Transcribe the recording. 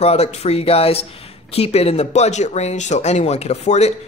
Product for you guys. Keep it in the budget range so anyone can afford it.